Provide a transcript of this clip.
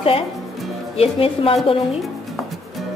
है, ये इसमें इस्तेमाल करूँगी।